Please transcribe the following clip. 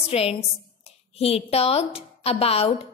He talked about